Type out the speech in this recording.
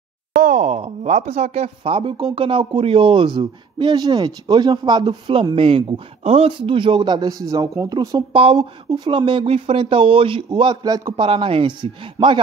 Olá pessoal, aqui é Fábio com o canal Curioso. Minha gente, hoje vamos falar do Flamengo. Antes do jogo da decisão contra o São Paulo, o Flamengo enfrenta hoje o Atlético Paranaense. Mas já